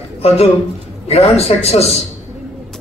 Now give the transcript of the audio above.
ಅದು grand success.